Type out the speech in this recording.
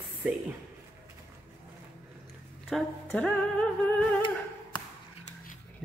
Let's see. Ta-ta-da!